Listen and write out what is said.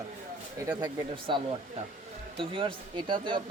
এটা থাকবে এটার সালোয়ারটা। তো ভিউয়ার্স, এটাতে।